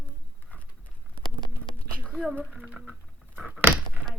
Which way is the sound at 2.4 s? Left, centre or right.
Right.